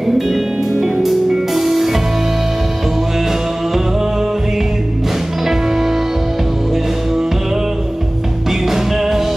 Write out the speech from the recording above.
Who will love you? Who will love you now?